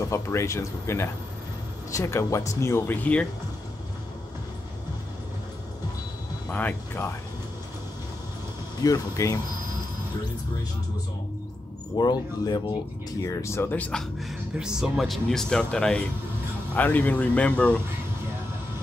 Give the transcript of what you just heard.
Of operations. We're gonna check out what's new over here. My God. Beautiful game. You're an inspiration to us all. World level tier. So there's so much new stuff that I don't even remember.